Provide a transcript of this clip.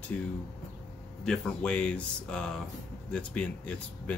To different ways it's been.